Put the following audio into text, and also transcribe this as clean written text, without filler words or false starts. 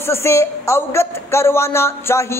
से अवगत करवाना चाहिए।